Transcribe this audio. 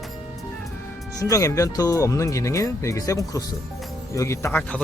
순정 ambient 없는 기능인 여기 세븐크로스, 여기 딱 다섯.